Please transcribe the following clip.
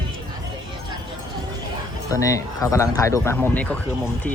ตอนนี้เขากำลังถ่ายรูปนะ มุมนี้ก็คือมุมที่